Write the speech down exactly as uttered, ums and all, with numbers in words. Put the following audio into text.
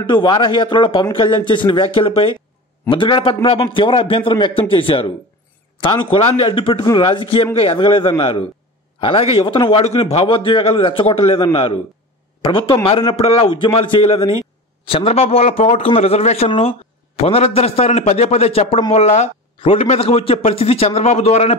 అంటూ వారాహియాత్రలో పవన్ కళ్యాణ్ చేసిన వ్యాఖ్యలపై ముద్రగడ పద్మనాభం తీవ్ర అభ్యంతరం వ్యక్తం చేశారు. తాను కులాన్ని అడ్డుపెట్టుకుని రాజకీయంగా ఎదగలేదన్నారు. అలాగే యువతను వాడుకుని భావోద్వేగాలు రెచ్చగొట్టలేదన్నారు. ప్రభుత్వం మారినప్పుడల్లా ఉద్యమాలు చేయలేదని, చంద్రబాబు వల్ల పోగొట్టుకున్న రిజర్వేషన్ను పునరుద్ధరిస్తారని పదే పదే చెప్పడం వల్ల రోడ్డు మీదకు వచ్చే పరిస్థితి చంద్రబాబు ద్వారానే.